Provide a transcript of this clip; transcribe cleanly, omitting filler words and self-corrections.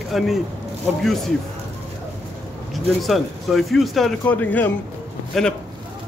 Any abusive. Do you understand? So if you start recording him in a